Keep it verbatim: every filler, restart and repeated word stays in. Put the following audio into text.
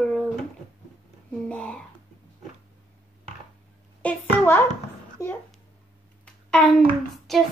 Own now. It still works, yeah. And just.